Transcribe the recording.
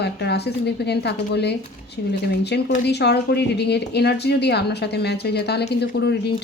একটা রাশি সিগনিফিকেন্ট থাকে বলে সেগুলোকে মেনশন করে দিই। সর্বোপরি রিডিংয়ের এনার্জি যদি আপনার সাথে ম্যাচ হয়ে যায়, তাহলে কিন্তু পুরো রিডিংটা।